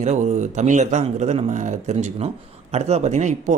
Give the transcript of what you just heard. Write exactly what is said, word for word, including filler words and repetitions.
ஒரு தமிழர் தான்ங்கிறத நம்ம தெரிஞ்சுக்கணும். அடுத்ததாக பார்த்திங்கன்னா இப்போது.